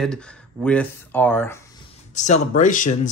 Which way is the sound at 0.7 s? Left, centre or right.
Centre.